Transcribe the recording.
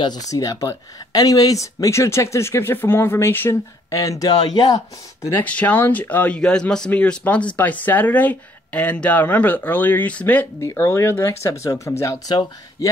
Guys will see that. But anyways, make sure to check the description for more information. And yeah, the next challenge, you guys must submit your responses by Saturday. And remember, the earlier you submit, the earlier the next episode comes out. So yeah.